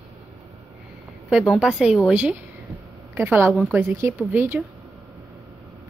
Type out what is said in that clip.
Foi bom passeio hoje? Quer falar alguma coisa aqui pro vídeo?